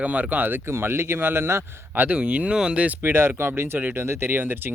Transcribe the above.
இருக்கும். அதுக்கு மல்லிக்கு மேலேன்னா அது இன்னும் வந்து ஸ்பீடாக இருக்கும் அப்படின்னு சொல்லிட்டு வந்து தெரிய வந்துருச்சுங்க.